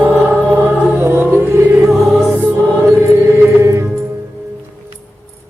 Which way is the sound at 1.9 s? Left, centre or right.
Centre.